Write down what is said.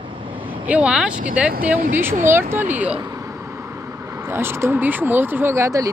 Eu acho que deve ter um bicho morto ali, ó. Eu acho que tem um bicho morto jogado ali.